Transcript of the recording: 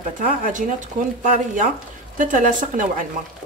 عجينه تكون طرية تتلاصق نوعا ما.